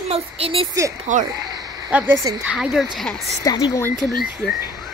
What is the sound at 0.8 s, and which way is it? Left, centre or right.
Speech, right.